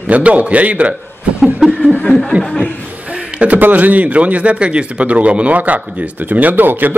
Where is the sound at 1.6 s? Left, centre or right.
Centre.